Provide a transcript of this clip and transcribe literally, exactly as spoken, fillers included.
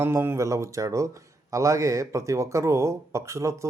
ఆనందం వెల్లబుచ్చాడు. అలాగే ప్రతి ఒక్కరూ పక్షులతో.